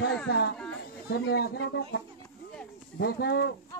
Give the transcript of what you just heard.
प्राइजआ सोरनि आखायाव दङ बेखौ।